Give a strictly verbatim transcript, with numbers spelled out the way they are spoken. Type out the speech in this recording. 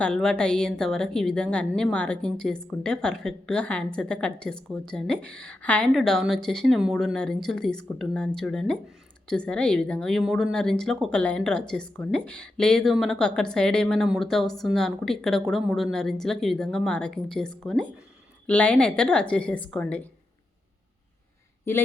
అలవాటు అయ్యేంత వరకు ఈ విధంగా అన్నీ మార్కింగ్ చేసుకుంటే పర్ఫెక్ట్గా హ్యాండ్స్ అయితే కట్ చేసుకోవచ్చు అండి. హ్యాండ్ డౌన్ వచ్చేసి నేను మూడున్నర ఇంచులు తీసుకుంటున్నాను చూడండి. చూసారా, ఈ విధంగా ఈ మూడున్నర ఇంచులకు ఒక లైన్ డ్రా చేసుకోండి. లేదు మనకు అక్కడ సైడ్ ఏమైనా ముడత వస్తుందో అనుకుంటే ఇక్కడ కూడా మూడున్నర ఇంచులకు ఈ విధంగా మార్కింగ్ చేసుకొని లైన్ అయితే డ్రా చేసేసుకోండి. ఇలా.